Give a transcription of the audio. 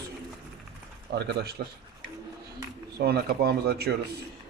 Arkadaşlar. Sonra kapağımızı açıyoruz.